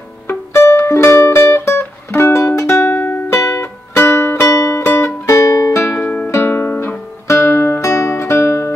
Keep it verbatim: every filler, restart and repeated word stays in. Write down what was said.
(no speech)